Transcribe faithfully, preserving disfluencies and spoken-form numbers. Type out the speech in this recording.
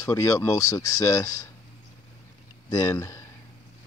For the utmost success, then.